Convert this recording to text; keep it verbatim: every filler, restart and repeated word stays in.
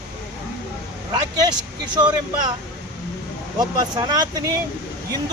ರಾಕೇಶ್ ಕಿಶೋರ್ ಎಂಬ ಒಬ್ಬ ಸನಾತನಿ ಹಿಂದೂ.